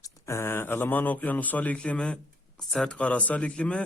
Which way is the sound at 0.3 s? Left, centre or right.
Left.